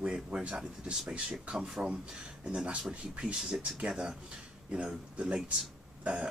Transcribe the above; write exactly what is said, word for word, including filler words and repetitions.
Where, where exactly did this spaceship come from? And then that's when he pieces it together, you know, the late uh,